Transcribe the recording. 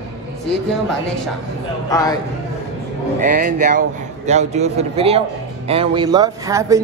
See you soon by next time. Alright. And that'll do it for the video. And we love having